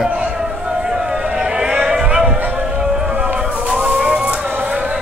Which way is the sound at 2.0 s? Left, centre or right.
Right.